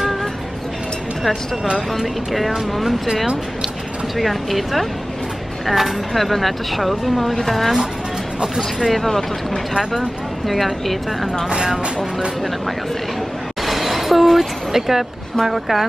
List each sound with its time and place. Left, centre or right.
2.5 s speech: centre
4.2 s speech: centre
10.4 s speech: centre
11.4 s speech: right
13.7 s a sound: centre
14.7 s speech: centre